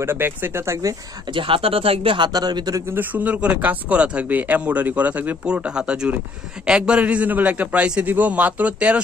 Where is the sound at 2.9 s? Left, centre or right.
Right.